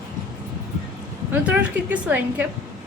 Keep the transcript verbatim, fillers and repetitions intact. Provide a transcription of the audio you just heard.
Ну, трошки кисленьке.